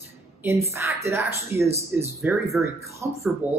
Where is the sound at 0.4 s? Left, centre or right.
Centre.